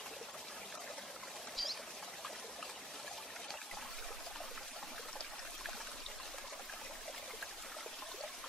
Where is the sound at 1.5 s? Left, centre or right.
Centre.